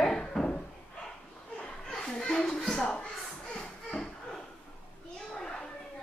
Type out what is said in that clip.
And a pinch of salt.